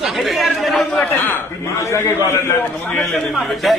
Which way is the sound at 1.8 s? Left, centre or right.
Left.